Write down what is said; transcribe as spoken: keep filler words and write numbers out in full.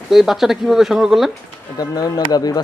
তো এই বাচ্চাটা কিভাবে সংগ্রহ করলেন? এটা আপনার অন্য গাভীর।